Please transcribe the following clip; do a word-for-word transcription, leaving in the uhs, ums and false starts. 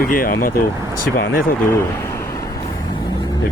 그게 아마도 집 안에서도.